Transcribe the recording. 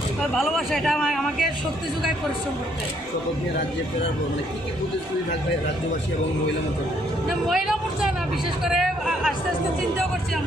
ভালোবাসা, এটা আমাকে শক্তি যোগায় পরিশ্রম করতে। শপথ নিয়ে রাজ্যে ফেরার পর মানে কি কি প্রতিশ্রুতি থাকবে রাজ্যবাসী এবং মহিলা মোর্চা? না, মহিলা মোর্চা না, বিশেষ করে আস্তে আস্তে চিন্তাও করছি।